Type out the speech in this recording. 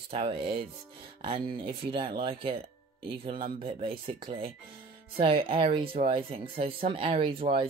How it is, and if you don't like it, you can lump it basically. So Aries rising. So some Aries rising.